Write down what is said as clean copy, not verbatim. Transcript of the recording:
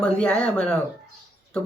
બંધી આવ્યા મારા. તો.